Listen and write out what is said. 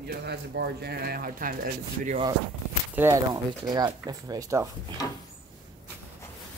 Just has a barge in and I don't have time to edit this video out. Today I don't, at least, because I got FFA stuff.